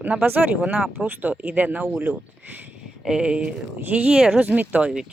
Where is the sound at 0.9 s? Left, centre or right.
Right.